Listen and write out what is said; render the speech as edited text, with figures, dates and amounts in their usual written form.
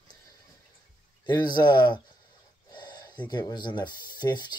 It was, I think it was in the